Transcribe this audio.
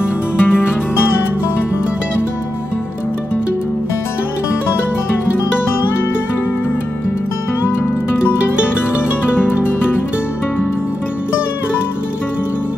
(no speech)